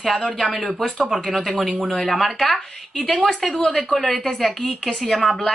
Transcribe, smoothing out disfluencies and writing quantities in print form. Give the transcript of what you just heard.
Bronceador ya me lo he puesto porque no tengo ninguno de la marca. Y tengo este dúo de coloretes de aquí que se llama Black.